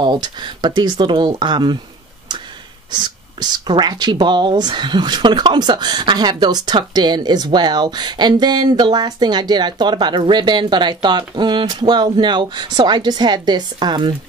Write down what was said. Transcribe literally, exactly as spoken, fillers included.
But these little um, scratchy balls, I don't know what you want to call them. So I have those tucked in as well. And then the last thing I did, I thought about a ribbon, but I thought, mm, well, no. So I just had this um,